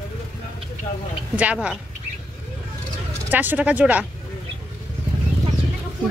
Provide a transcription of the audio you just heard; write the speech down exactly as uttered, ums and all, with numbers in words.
Java চারশো টাকা জোড়া।